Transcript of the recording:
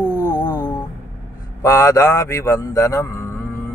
పాదాభివందనం.